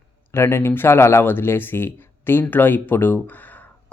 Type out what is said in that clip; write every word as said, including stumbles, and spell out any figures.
రెండు నిమిషాలు అలా వదిలేసి దీంట్లో ఇప్పుడు.